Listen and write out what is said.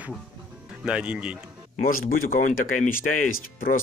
На один день. Может быть, у кого-нибудь такая мечта есть, просто.